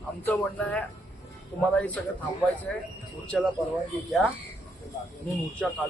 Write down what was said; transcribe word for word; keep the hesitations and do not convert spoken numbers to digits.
आमचं म्हणणं आहे, तुम्हाला हे सगळं थांबवायचं आहे, मोर्चाला परवानगी द्या, मी मोर्चा काढू.